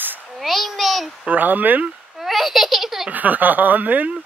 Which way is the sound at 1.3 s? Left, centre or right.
Right.